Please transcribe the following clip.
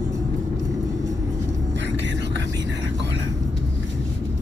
¿Por qué no camina la cola?